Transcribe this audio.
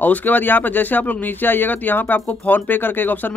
और उसके बाद यहाँ पे जैसे आप लोग नीचे आइएगा तो यहाँ पे आपको फोन पे करके एक ऑप्शन।